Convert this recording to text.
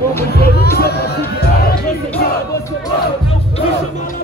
Você não, me chama.